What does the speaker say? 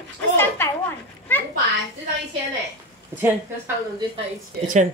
300万。 500，这张1000呢。 1000。这张能这张1000。 1000。